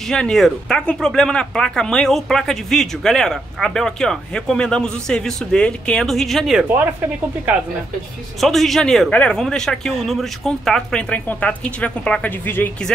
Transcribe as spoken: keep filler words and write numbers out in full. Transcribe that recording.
Janeiro. Tá com problema na placa mãe ou placa de vídeo? Galera, Abel aqui, ó, recomendamos o serviço dele, quem é do Rio de Janeiro. Fora fica meio complicado, né? É, fica difícil. Só do Rio de Janeiro. Galera, vamos deixar aqui o número de contato pra entrar em contato. Quem tiver com placa de vídeo aí, quiser